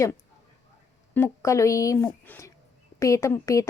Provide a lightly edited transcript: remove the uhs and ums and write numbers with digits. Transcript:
ముక్కలు ఈ పీత.